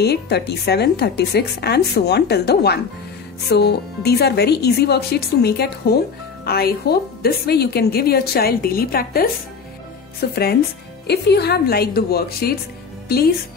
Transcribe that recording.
37, 36 and so on till the 1. So these are very easy worksheets to make at home. I hope this way you can give your child daily practice. So friends, if you have liked the worksheets, please